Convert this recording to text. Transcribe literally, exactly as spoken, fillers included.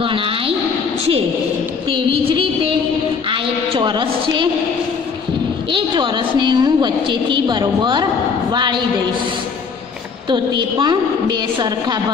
ગણાય છે. તેવી જ રીતે આ એક ચોરસ છે. એ ચોરસને હું વચ્ચેથી બરોબર વાળી દઈશ, તો તે પણ બે સરખા.